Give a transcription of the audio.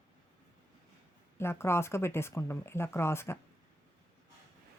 ఇలా క్రాస్గా పెట్టేసుకుంటాం. ఇలా క్రాస్గా.